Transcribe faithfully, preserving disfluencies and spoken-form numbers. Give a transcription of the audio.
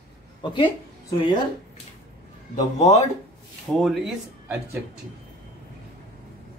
Okay, so here the word whole is adjective.